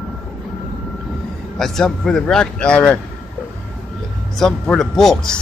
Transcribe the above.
That's something for the something for the books.